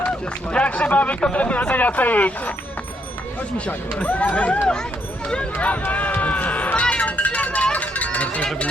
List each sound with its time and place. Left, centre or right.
0.5 s speech: left
4.0 s speech: left
5.8 s run: left
6.9 s a sound: left